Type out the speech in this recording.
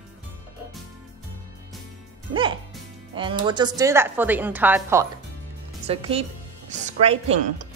There. And we'll just do that for the entire pot. So keep scraping.